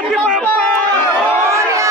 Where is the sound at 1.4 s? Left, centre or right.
Right.